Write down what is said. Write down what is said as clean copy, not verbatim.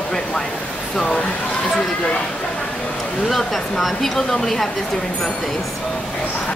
Red wine. So it's really good. Love that smell. And people normally have this during birthdays.